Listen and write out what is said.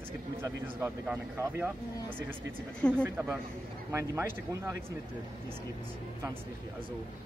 Es gibt mittlerweile sogar vegane Kaviar, was ich ein bisschen übertrieben finde, aber ich meine, die meisten Grundnahrungsmittel, die es gibt, pflanzliche, also